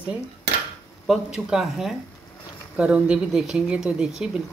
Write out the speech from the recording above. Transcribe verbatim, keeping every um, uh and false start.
से पक चुका है। करौंदे भी देखेंगे तो देखिए बिल्कुल।